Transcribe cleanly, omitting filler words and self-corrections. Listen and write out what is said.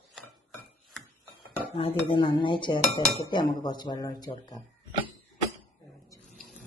ആദ്യം ഇത് നന്നായി ചേർത്ത് വെച്ചിട്ട് നമുക്ക് കുറച്ച് വെള്ളം ഒഴിച്ച് കൊടുക്കാം.